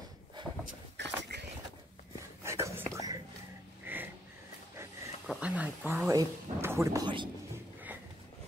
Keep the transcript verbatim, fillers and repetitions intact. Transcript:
Bro, I might borrow a porta potty.